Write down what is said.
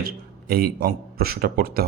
এই প্রশ্নটা পড়তে।